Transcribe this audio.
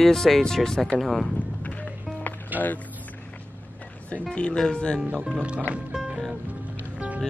You say it's your second home? Since he lives in Nocnocan and we